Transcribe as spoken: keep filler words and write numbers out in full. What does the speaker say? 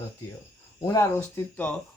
ভারতীয়। ওনার অস্তিত্ব।